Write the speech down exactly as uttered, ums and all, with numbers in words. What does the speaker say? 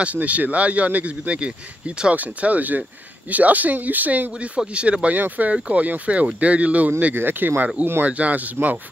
And shit. A lot of y'all niggas be thinking he talks intelligent. You see, I seen you seen what the fuck he said about Young Pharaoh. He called Young Pharaoh a dirty little nigga. That came out of Umar Johnson's mouth.